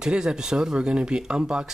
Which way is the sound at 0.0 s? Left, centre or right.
Right.